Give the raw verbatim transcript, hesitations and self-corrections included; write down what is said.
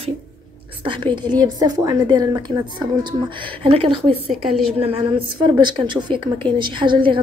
السطح بعيد عليا بزاف وأنا دايرة الماكينة الصابون تما. أنا كنخوي السيكه اللي جبنا معنا من السفر باش كنشوف ياك ما كاينه شي حاجة اللي.